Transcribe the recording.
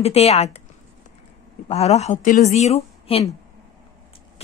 بتاعك، يبقى هروح أحط له 0 هنا.